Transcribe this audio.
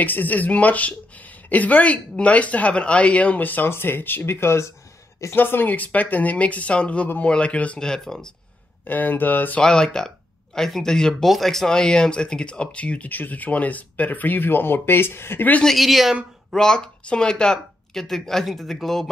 It's very nice to have an IEM with soundstage because it's not something you expect, and it makes it sound a little bit more like you're listening to headphones. And so I like that. I think that these are both excellent IEMs. I think it's up to you to choose which one is better for you if you want more bass. If you're listening to EDM, rock, something like that, I think that the Globe